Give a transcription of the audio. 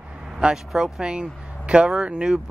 Nice propane cover, new